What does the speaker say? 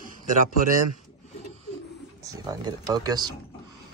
that I put in. Let's see if I can get it focused.